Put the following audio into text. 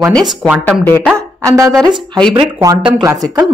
One is quantum data and the other is hybrid quantum classical.